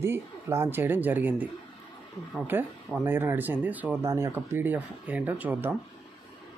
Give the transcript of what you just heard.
ఇది లాంచ్ చేయడం జరిగింది. ఓకే, 1 ఇయర్ నడిచింది. సో దాని యొక్క PDF ఏంటో చూద్దాం.